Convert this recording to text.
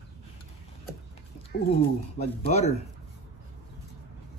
Ooh, like butter.